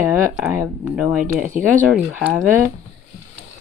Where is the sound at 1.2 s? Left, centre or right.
Right.